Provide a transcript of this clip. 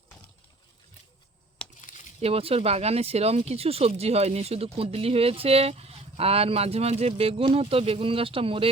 এবছর বাগানে সেরম কিছু সবজি হয়নি, শুধু কুঁদলি হয়েছে আর মাঝে মাঝে বেগুন হতো, বেগুন গাছটা মরে।